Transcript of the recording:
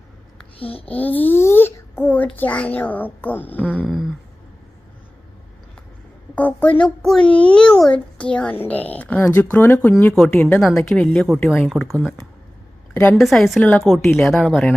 ഈ കൂട്ടിയാൻ നോക്കും. കൊക്കുന് കുഞ്ഞു കുട്ടിയുണ്ട്. ആ, ജുക്രൂന് കുഞ്ഞു കോട്ടിയുണ്ട്, നന്നയ്ക്ക് വലിയ കോട്ടി വാങ്ങിക്കൊടുക്കുന്നു. രണ്ട് സൈസിലുള്ള കോട്ടിയില്ലേ, അതാണ് പറയണത്.